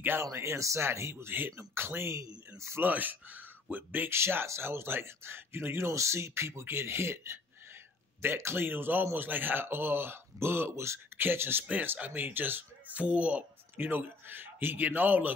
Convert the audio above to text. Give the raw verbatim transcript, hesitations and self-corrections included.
Got on the inside, he was hitting them clean and flush with big shots. I was like, you know, you don't see people get hit that clean. It was almost like how uh, Bud was catching Spence. I mean, just full, you know, he getting all of it.